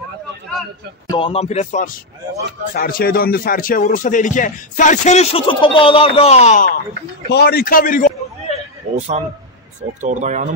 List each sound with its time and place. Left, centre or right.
1.1 s speech: left
8.9 s speech: right